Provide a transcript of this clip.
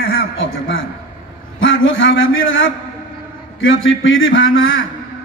ห้ามออกจากบ้าน พาดหัวข่าวแบบนี้แล้วครับ เกือบ10 ปีที่ผ่านมา